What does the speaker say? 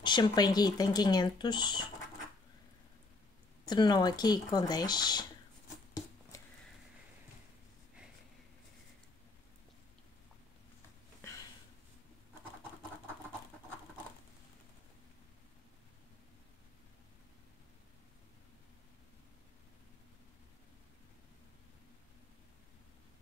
Champanhe tem 500. Terminou aqui com 10.